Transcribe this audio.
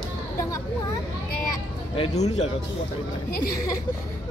Udah nggak kuat kayak. Dulu juga kuat.